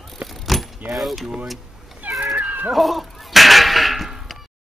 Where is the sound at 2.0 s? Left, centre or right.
Right.